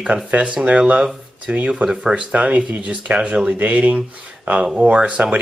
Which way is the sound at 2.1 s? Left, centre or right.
Right.